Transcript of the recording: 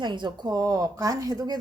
굉장히 좋고 간 해독에도.